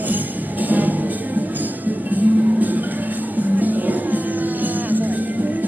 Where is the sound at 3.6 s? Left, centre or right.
Right.